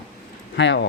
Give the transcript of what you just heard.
ให้เอาออก